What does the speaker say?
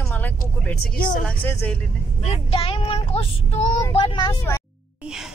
मलाई को को भेट्छ कि जस्तो लाग्छ जहिले नै। यो डायमन्ड कस्तो बदमास।